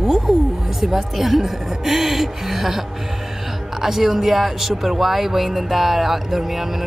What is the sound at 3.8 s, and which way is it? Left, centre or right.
Speech, centre.